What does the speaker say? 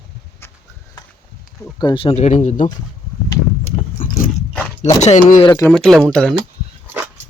ఒక్క నిమిషం, రీడింగ్ చూద్దాం. 1,08,000 కిలోమీటర్లు ఉంటుందండి.